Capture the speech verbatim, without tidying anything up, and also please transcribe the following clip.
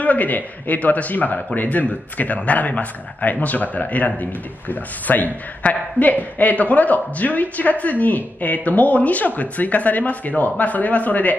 いうわけで、えっと、私今からこれ全部つけたの並べますから、はい、もしよかったら選んでみてください。はい。で、えっと、この後、じゅういちがつに、えっと、もうに色追加されますけど、まあ、それはそれで、